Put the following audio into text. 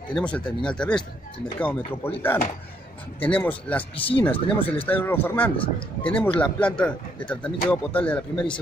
Tenemos el terminal terrestre, el mercado metropolitano, tenemos las piscinas, tenemos el Estadio Lolo Fernández, tenemos la planta de tratamiento de agua potable de la primera y segunda.